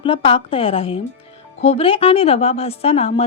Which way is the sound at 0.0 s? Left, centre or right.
Left.